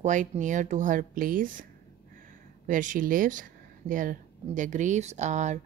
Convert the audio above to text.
Quite near to her place where she lives. Their graves are.